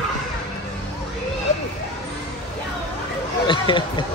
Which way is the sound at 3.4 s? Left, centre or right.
Centre.